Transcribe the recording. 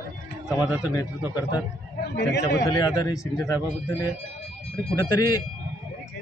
समाजाचं नेतृत्व करतात, त्यांच्याबद्दलही आदर आहे, शिंदे साहेबाबद्दल आहे. आणि कुठेतरी.